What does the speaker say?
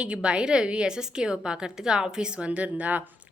இன்னைக்கு பைரவி எஸ்எஸ்கேவை பார்க்கறதுக்கு ஆஃபீஸ் வந்திருந்தா.